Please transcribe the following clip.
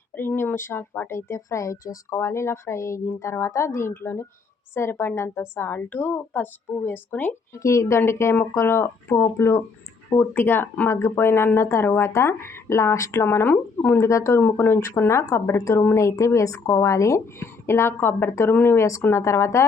2 నిమిషాల పాటు అయితే ఫ్రై చేసుకోవాలి. ఇలా ఫ్రై అయిన తర్వాత దీంట్లోనే సరిపడినంత సాల్టు, పసుపు వేసుకుని ఈ దొండకాయ ముక్కలు పోపులు పూర్తిగా మగ్గిపోయిన తర్వాత లాస్ట్లో మనం ముందుగా తురుముకుని ఉంచుకున్న కొబ్బరి తురుముని అయితే వేసుకోవాలి. ఇలా కొబ్బరి తురుముని వేసుకున్న తర్వాత.